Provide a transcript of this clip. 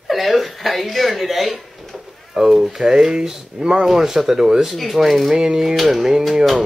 Hello, how you doing today? Okay, you might want to shut the door. This is between me and you and me and you only.